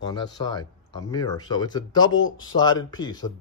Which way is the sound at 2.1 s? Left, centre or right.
Left.